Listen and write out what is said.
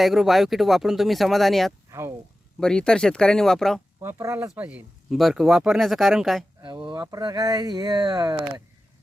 Agro बायोकिट वापरून तुम्ही समाधानी आहात? हो. बरं, इतर शेतकऱ्यांनी वापरावं? वापरायलाच पाहिजे. बरं, वापरण्याचं कारण काय? वापरा काय हे.